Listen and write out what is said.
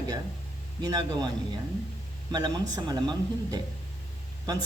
Ginagawa niyo yan? Malamang sa malamang hindi.